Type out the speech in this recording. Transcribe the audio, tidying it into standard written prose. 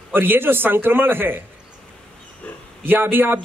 और ये जो संक्रमण है, या अभी आप।